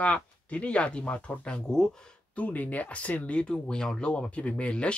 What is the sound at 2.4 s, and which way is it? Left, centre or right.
Speech, left.